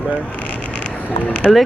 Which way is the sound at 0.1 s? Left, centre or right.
Left.